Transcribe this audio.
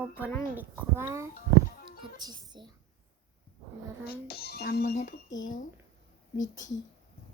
오퍼랑 리코가 같이 있어요. 오늘은 한번 해볼게요. 미티.